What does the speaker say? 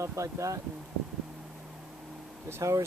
Stuff like that, and just how we're.